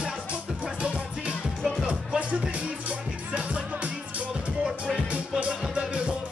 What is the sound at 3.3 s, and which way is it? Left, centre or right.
Music, right.